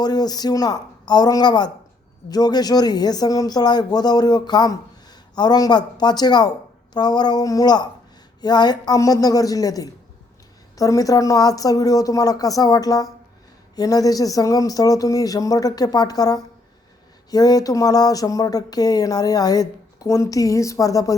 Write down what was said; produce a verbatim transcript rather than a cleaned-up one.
व शिवना औरंगाबाद. जोगेश्वरी हे संगमस्थळ आहे गोदावरी व खाम औरंगाबाद. पाचेगाव, प्रवरा व मुळा हे आहे अहमदनगर जिल्ह्यातील. तर मित्रांनो, आजचा व्हिडिओ तुम्हाला कसा वाटला? हे नदीचे संगमस्थळं तुम्ही शंभर टक्के पाठ करा. हे तुम्हाला शंभर टक्के येणारे आहेत कोणतीही स्पर्धा.